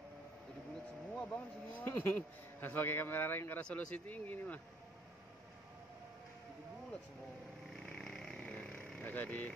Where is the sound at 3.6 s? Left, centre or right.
Centre.